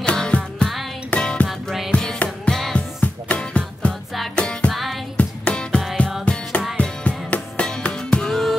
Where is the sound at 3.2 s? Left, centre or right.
Centre.